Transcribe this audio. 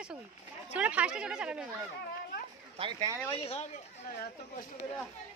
সেটা ফার্স্টে যেটা চালানো। তাকে ট্যাঙে বাজিয়ে এত কষ্ট করে।